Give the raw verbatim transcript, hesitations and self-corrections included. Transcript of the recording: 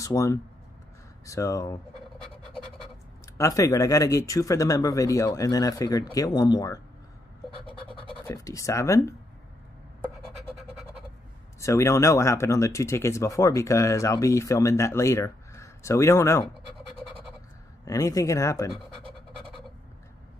One. So I figured I gotta get two for the member video, and then I figured get one more. fifty-seven. So we don't know what happened on the two tickets before because I'll be filming that later. So we don't know. Anything can happen.